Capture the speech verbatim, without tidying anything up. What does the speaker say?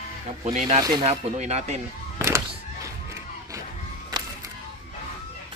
Yan, punuin natin ha, punuin natin. Oops.